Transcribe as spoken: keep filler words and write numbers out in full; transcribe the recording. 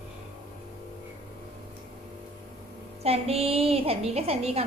แสนดีแสนดีเรียกแสนดีก่อน